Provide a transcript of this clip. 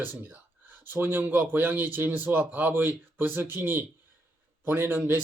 였습니다. 소년과 고양이 제임스와 밥의 버스킹이 보내는.